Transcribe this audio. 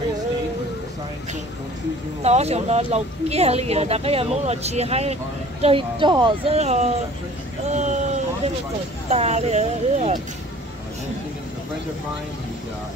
Đó cho nó lâu kia liền đó cái muốn là chỉ hay trời trò rất là cái mà ta liền. A friend of mine, he's